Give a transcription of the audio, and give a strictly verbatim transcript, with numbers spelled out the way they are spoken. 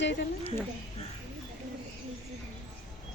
যাই তাহলে।